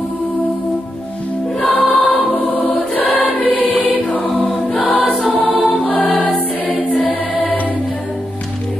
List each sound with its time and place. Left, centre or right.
1.6 s music: left
2.1 s choir: left
5.6 s music: left
7.1 s choir: left